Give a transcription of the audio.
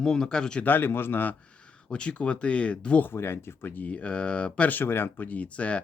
Умовно кажучи, далі можна очікувати двох варіантів подій. Перший варіант подій — це